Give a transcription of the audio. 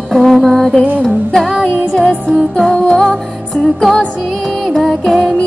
こまでのダイジェストを少しだけ。